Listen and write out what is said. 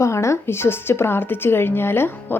ആണ്. വിശ്വസിച്ച് പ്രാർത്ഥിച്ചു കഴിഞ്ഞാൽ.